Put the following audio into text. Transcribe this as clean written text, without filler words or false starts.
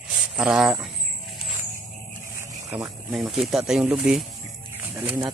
Para may makita tayong lubi, dalhin natin.